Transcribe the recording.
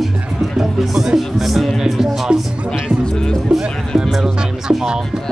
My middle name is Paul. My middle name is Paul.